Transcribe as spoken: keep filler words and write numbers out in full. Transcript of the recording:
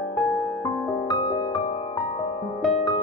(no speech)